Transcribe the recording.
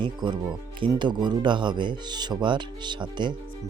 করব, কিন্তু গরুটা হবে সবার সাথে।